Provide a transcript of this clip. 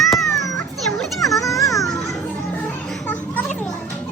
아, 진짜 우리 집만 많아. 자, 까보겠습니다.